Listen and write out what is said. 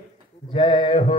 जय हो।